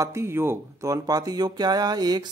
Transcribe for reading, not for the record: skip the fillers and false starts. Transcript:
योग, तो अनुपाती योग क्या आया है? 1।